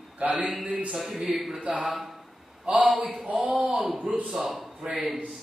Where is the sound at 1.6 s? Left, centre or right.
Right.